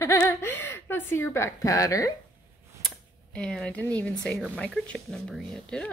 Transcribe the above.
Let's see her back pattern. And I didn't even say her microchip number yet, did